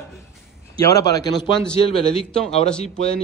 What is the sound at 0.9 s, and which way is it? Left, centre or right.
Speech, centre.